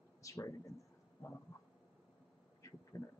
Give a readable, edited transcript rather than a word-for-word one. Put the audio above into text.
Let's write it in there. Trigger.